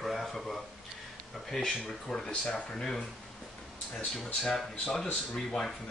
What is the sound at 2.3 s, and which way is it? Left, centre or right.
Speech, left.